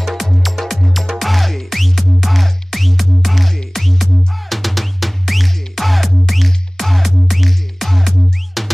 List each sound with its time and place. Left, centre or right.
0.0 s music: centre